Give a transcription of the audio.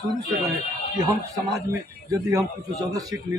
शुरू से रहे कि हम समाज में यदि हम कुछ ज़्यादा सीट मिले।